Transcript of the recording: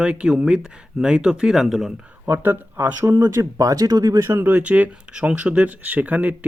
কি উম্মিদ, নহি তো ফির আন্দোলন। অর্থাৎ আসন্ন যে বাজেট অধিবেশন রয়েছে সংসদের, সেখানে।